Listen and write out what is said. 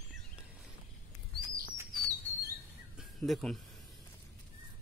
দেখুন।